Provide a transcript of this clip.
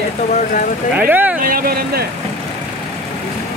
तो बड़ा ड्राइवर। अरे।